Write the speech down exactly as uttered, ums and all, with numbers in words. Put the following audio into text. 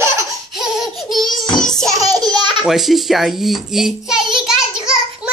你是谁呀？我是小依依。小依依，赶紧过来。